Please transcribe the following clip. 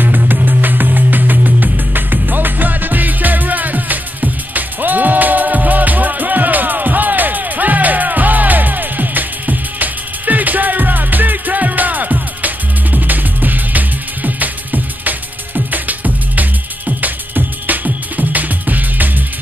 Hold tight the DJ Rex. Oh, the Cosmo crew. Hey, hey, hey. DJ Rap, DJ Rap.